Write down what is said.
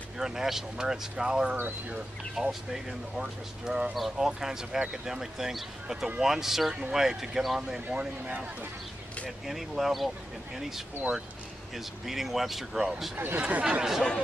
You're a National Merit Scholar, or if you're all-state in the orchestra, or all kinds of academic things. But the one certain way to get on the morning announcement at any level in any sport is beating Webster Groves. And so